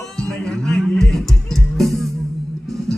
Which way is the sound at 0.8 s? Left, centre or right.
Centre.